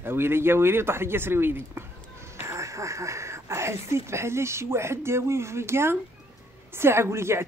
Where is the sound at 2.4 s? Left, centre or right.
Right.